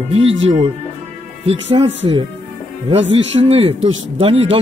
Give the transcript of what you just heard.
Видеофиксации разрешены, то есть они